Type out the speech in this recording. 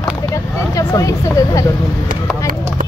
त्यांच्यामुळे हे सगळं झालं. आणि.